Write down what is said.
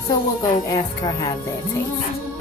So we'll go ask her how that tastes.